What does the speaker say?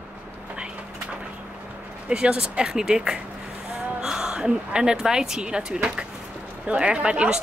Deze jas is echt niet dik. En het waait hier natuurlijk heel erg bij de.